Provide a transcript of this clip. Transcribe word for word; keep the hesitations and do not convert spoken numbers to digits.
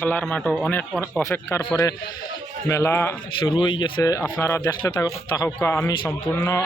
খেলার মাঠও অনেক অপেক্ষার পরে মেলা শুরু হয়ে গেছে। আপনারা দেখতে থাকুক, আমি সম্পূর্ণ।